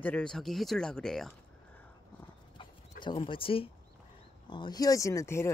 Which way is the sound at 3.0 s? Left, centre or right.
Left.